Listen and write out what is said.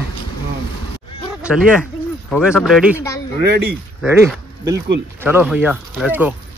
चलिए हो गए सब ready? Ready ready बिल्कुल। चलो भैया let's go.